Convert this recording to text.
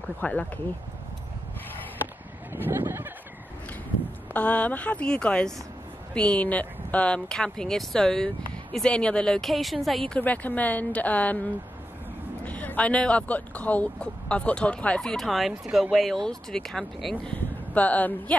We're quite lucky. Have you guys been camping? If so, is there any other locations that you could recommend? I know I've got told quite a few times to go Wales to do camping, but